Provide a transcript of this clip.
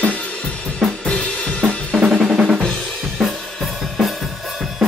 (no speech)